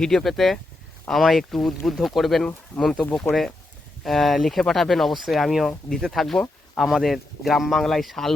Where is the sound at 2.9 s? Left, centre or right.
Centre.